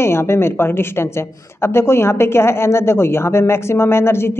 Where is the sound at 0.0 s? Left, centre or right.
Left.